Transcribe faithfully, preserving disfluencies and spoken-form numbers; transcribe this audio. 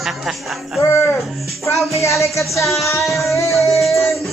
Firm. From me a little child.